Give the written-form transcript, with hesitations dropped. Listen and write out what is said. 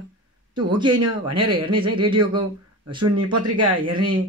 त्यो हो कि होइन भनेर हेर्ने चाहिँ रेडियोको सुन्ने, पत्रिका हेर्ने।